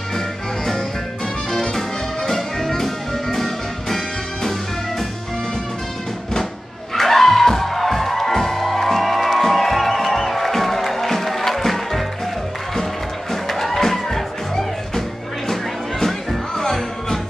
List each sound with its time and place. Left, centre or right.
1.5 s music: left
1.8 s music: centre
7.0 s music: centre
13.3 s music: centre